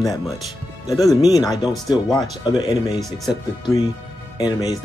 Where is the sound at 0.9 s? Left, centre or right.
Centre.